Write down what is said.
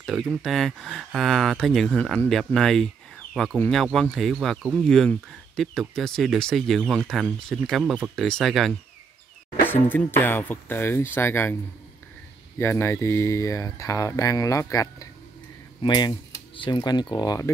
Tử chúng ta thấy những hình ảnh đẹp này và cùng nhau hoan hỷ và cúng dường tiếp tục cho sư được xây dựng hoàn thành. Xin cảm ơn Phật tử xa gần. Xin kính chào Phật tử xa gần. Giờ này thì thợ đang lót gạch men xung quanh của Đức.